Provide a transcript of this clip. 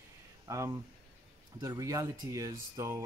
The reality is, though,